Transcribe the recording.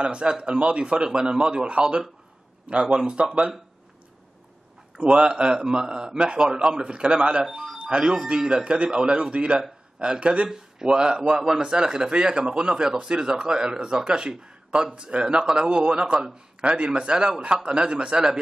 مسألة الماضي، يفرق بين الماضي والحاضر والمستقبل، ومحور الأمر في الكلام على هل يفضي إلى الكذب أو لا يفضي إلى الكذب. والمسألة خلافية كما قلنا، فيها تفصيل الزركشي قد نقله، وهو نقل هذه المسألة، والحق أن هذه المسألة.